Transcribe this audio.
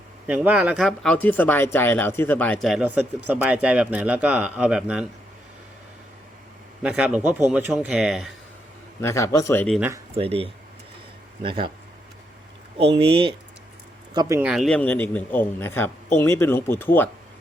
อย่างว่าแล้วครับ เอาที่สบายใจแหละเอาที่สบายใจเราสบายใจแบบไหนแล้วก็เอาแบบนั้น นะครับ หลวงพ่อพรหมวัดช่องแค นะครับ ก็สวยดีนะ สวยดี นะครับ องค์นี้ ก็เป็นงานเลี่ยมเงินอีกหนึ่งองค์นะครับ องค์นี้เป็นหลวงปู่ทวด